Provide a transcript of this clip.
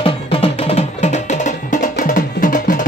(no speech)